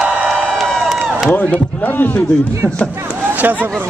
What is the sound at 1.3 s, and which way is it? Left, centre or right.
Speech, left.